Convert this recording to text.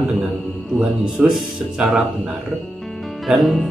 Dengan Tuhan Yesus secara benar dan